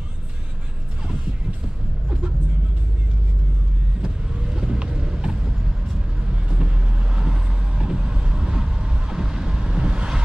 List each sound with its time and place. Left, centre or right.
4.0 s vehicle: centre
7.2 s vehicle: centre